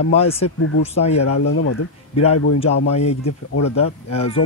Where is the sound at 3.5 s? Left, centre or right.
Left.